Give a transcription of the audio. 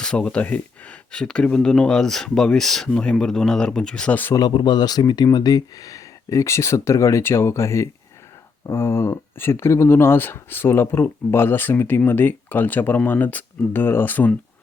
स्वागत आहे. शेतकरी बंधूंनो, आज 22 नोव्हेंबर 2025 आज सोलापूर बाजार समितीमध्ये 170 गाड्याची आवक आहे. शेतकरी बंधूंनो, आज सोलापूर बाजार समितीमध्ये कालच्या प्रमाणच दर असून.